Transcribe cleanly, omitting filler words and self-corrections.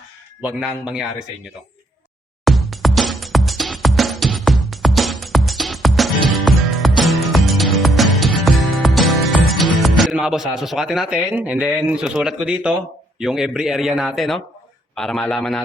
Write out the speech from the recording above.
Huwag nang mangyari sa inyo to. Mga boss, ha, susukatin natin and then susulat ko dito yung every area natin, no? Para malaman natin.